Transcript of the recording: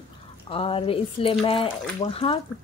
और इसलिए मैं वहाँ।